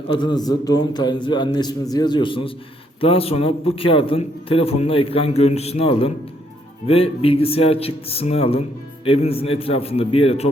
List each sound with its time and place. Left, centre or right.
0.1 s a man's voice: centre